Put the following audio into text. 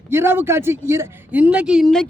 இரவு காட்சி இன்னைக்கு.